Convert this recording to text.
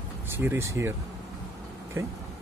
Series here. Okay.